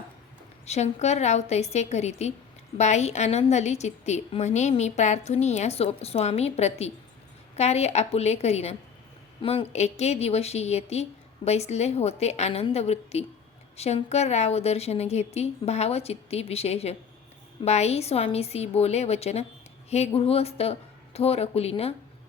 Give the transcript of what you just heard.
शंकरराव तैसे करीती, बाई आनंदली चित्ती. म्हणे मी प्रार्थुनिया स्वामीप्रती, कार्य आपुले करीन. मग एके दिवशी येती, बैसले होते आनंदवृत्ती. शंकरराव दर्शन घेती, भावचित्ती विशेष. बाई स्वामीसी बोले वचन, हे गृहस्थ थोर कुलीन.